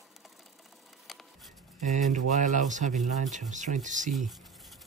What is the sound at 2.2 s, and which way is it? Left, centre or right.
Speech, right.